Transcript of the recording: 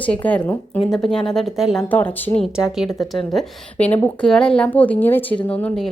വെച്ചേക്കായിരുന്നു. ഇന്നിപ്പോൾ ഞാനതെടുത്ത് എല്ലാം തുടച്ച് നീറ്റാക്കി എടുത്തിട്ടുണ്ട്. പിന്നെ ബുക്കുകളെല്ലാം പൊതിഞ്ഞ് വെച്ചിരുന്നു എന്നുണ്ടെങ്കിൽ.